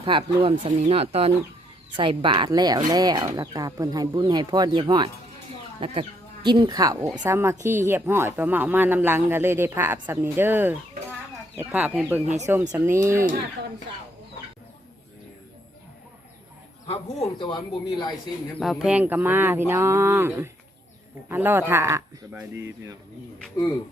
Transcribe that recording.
ภาพรวมสำนี้เนาะตอนใส่บาตรแล้วแล้วแล้วก็เพิ่นให้บุญให้พรเรียบร้อย แล้วก็กินข้าวสามัคคีเรียบร้อยประเมามานำหลังก็เลยได้ภาพสำนี้เด้อ ได้ภาพให้เบิ่งให้ส้มสำนี้ หาผู้แต่ว่ามันบ่มีลายเซ็นให้ เบาแพงก็มาพี่น้อง มารอถ่า สบายดีพี่น้อง เออ